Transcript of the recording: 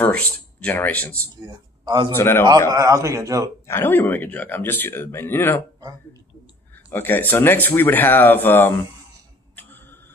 First generations. Yeah. So that don't count. I was making a joke. I know you were making a joke. I'm just, you know. Okay, so next we would have.